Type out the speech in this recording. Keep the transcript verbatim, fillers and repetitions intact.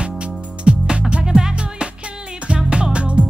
I'm packing back so you can leave town for a